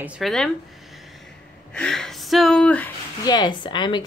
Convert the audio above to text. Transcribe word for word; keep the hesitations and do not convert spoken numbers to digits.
For them. So yes, I'm